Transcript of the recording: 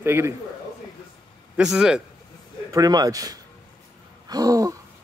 Take it easy. This is it, pretty much.